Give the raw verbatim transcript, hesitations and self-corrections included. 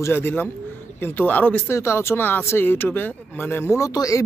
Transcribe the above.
বুঝাই দিলাম, কিন্তু আরও বিস্তারিত আলোচনা আছে ইউটিউবে। মানে মূলত এই।